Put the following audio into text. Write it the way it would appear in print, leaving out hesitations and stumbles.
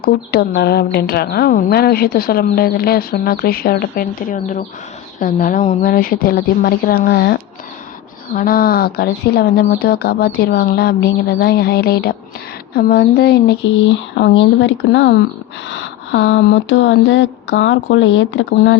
கூப்பிட்டு வந்துடுறேன் அப்படின்றாங்க. உண்மையான விஷயத்த சொல்ல முடியாது இல்லையா, சொன்னால் கிறிஷ் யாரோட பையன் தெரிய வந்துடும். ஸோ அதனால உண்மையான விஷயத்த எல்லாத்தையும் மறைக்கிறாங்க. ஆனால் கடைசியில் வந்து முத்துவை காப்பாற்றிடுவாங்களா அப்படிங்கிறது தான் என் ஹைலைட்டாக. நம்ம வந்து இன்றைக்கி அவங்க எது வரைக்கும்னா, முத்துவை வந்து காருக்குள்ளே ஏற்றுறதுக்கு முன்னாடி.